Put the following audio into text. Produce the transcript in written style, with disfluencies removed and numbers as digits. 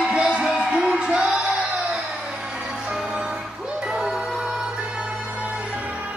¡Que se escuche!